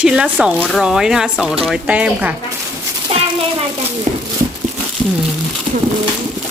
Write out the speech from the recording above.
ชิ้นละ 200 นะคะ 200 แต้มค่ะ แต้มได้มาจากไหน อืม